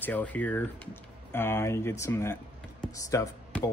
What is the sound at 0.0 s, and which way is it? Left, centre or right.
Speech, centre.